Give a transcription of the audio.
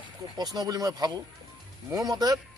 প্ৰশ্ন বুলি মই ভাবোঁ। মোৰ মতে।